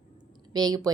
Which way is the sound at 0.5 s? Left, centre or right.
Centre.